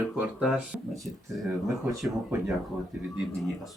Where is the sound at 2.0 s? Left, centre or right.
Centre.